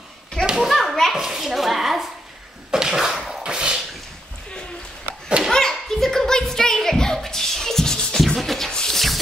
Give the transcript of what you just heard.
Careful about Rex, you know, as. Oh no, he's a complete stranger.